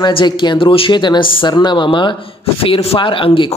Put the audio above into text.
જે કેન્દ્રો છે તેના સરનામામાં ફેરફાર અંગે.